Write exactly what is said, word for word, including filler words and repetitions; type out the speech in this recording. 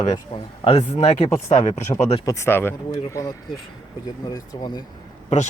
Proszę pana. Ale z- na jakiej podstawie? Proszę podać podstawę. Informuję, że pana też będzie narejestrowany. Proszę.